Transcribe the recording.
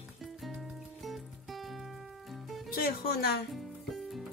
最后呢，